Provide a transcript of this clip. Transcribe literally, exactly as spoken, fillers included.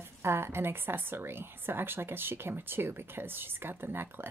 Uh, an accessory. So actually, I guess she came with two because she's got the necklace.